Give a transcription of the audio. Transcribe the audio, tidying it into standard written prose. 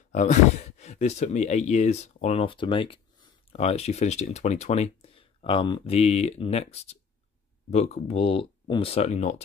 This took me 8 years on and off to make. I actually finished it in 2020. The next book will almost certainly not